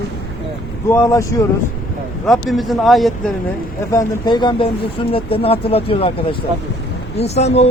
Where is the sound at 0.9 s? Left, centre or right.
Centre.